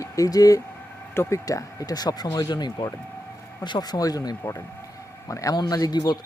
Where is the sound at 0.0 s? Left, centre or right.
Left.